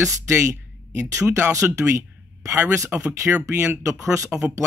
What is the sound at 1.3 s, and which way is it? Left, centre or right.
Speech, right.